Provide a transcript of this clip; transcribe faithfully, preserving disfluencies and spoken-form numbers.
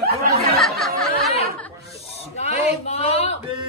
Rồi, một.